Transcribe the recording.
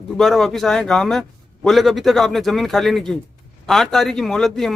दोबारा वापस आए गांव में, बोले कि अभी तक आपने जमीन खाली नहीं की। 8 तारीख की मोहलत दी।